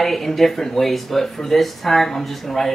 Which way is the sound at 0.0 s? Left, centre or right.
Centre.